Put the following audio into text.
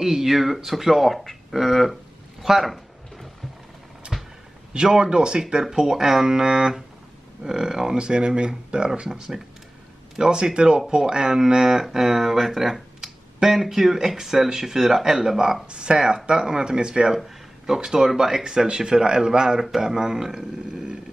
Är ju såklart skärm. Jag då sitter på en, ja, nu ser ni mig där också, snyggt. Jag sitter då på en, vad heter det? BenQ XL2411Z om jag inte minns fel. Dock står det bara XL2411 här uppe, men.